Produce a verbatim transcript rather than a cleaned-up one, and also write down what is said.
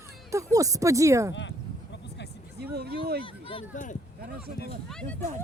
Та господи! Пропускай себе. В него, в него иди. Далі, далі. Хорошо, молодец. Достань.